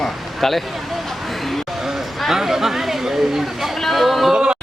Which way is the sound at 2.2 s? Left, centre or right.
Centre.